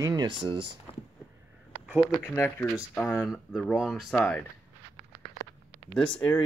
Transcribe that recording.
Geniuses put the connectors on the wrong side. This area.